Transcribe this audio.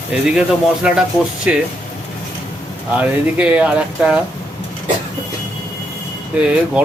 এদিকে তো মশলাটা কষছে, আর এদিকে আর একটা।